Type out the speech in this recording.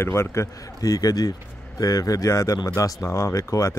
ورک، ٹھیک اے جی۔ تے فیر جی آیا تہانوں میں دسنا واں، ویکھو ایتھے۔